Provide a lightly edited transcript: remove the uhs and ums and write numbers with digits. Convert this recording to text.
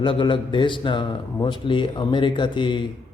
અલગ અલગ દેશના, મોસ્ટલી અમેરિકાથી.